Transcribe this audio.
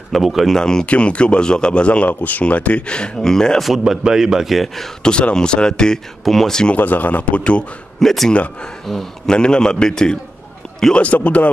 Na moke moke oyo bazwaka, bazangaka kosunga te. Mais faut bato bayeba ke tosala mosala te mpo mwasi moko azalaka na poto neti nga na ndenge ya mabe te. Yoka sita kutana.